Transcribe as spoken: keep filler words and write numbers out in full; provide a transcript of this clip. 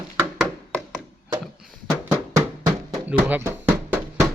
ดูครับ